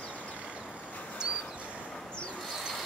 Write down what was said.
(no speech)